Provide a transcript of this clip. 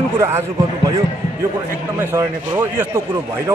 कुरो आज गर्नुभयो, यो कुरो एकदमै सराहनीय कुरो हो। यस्तो कुरो भइरह।